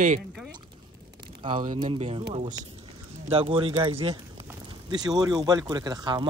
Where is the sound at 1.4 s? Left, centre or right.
Right.